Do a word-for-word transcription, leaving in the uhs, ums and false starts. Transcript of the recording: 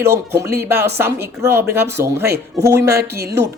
ลง ผม rebound ซ้ำอีกรอบนะครับ ส่งให้โอ้ยมากี่หลุด